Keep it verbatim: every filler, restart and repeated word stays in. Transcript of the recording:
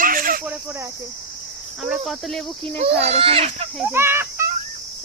লেবু পড়ে পড়ে আছে, আমরা কত লেবু কিনে খাই। আর এখানে এই যে।